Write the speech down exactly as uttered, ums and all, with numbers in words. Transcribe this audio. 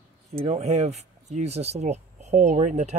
You don't have use this little hole right in the top.